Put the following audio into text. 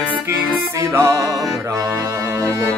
Dneska si bralo.